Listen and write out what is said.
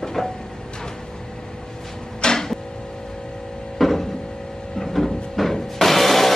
(no speech)